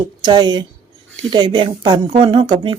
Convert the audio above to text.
สุขใจที่ได้แบ่งปันคน เฮาก็มี